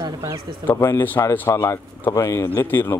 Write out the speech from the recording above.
तपाईँले 6.5 लाख तपाईँले तिर्नु।